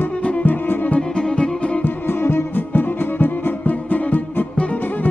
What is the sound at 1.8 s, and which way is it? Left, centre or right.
Music, left.